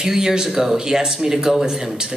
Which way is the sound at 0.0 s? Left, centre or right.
Centre.